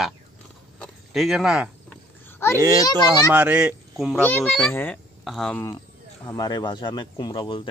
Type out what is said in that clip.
ठीक है ना। ये तो हमारे कुमरा बोलते हैं, हम हमारे भाषा में कुमरा बोलते।